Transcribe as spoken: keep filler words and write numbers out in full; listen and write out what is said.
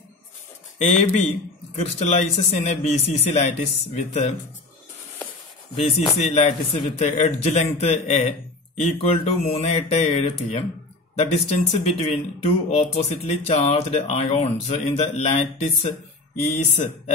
A B crystallizes in a B C C lattice with B C C lattice with edge length A equal to മൂന്ന് എട്ട് ഏഴ് P M. The distance between two oppositely charged ions in the lattice is.